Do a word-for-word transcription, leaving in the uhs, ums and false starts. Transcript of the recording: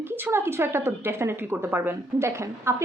কিছু না কিছু একটা তো ডেফিনেটলি করতে পারবেন। দেখেন, আপনি।